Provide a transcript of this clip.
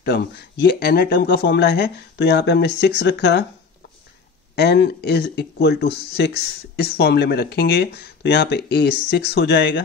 Term, ये nth term का formula है। तो यहाँ पे हमने 6 रखा, n is equal to 6 इस फॉर्मूले में रखेंगे तो यहाँ पे a 6 हो जाएगा।